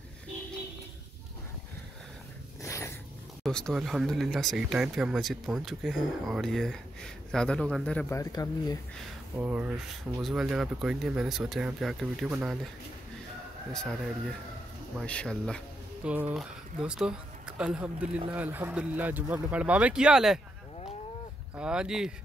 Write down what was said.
दोस्तों अल्हम्दुलिल्लाह सही टाइम पे हम मस्जिद पहुंच चुके हैं और ये ज़्यादा लोग अंदर है, बाहर काम ही है और वज़ू वाली जगह पे कोई नहीं है। मैंने सोचा यहाँ पे आके वीडियो बना ले। ये सारा एरिया माशाल्लाह। तो दोस्तों अल्हम्दुलिल्लाह अल्हम्दुलिल्लाह जुम्मा हमने पढ़ा। मामे क्या हाल है? हाँ जी।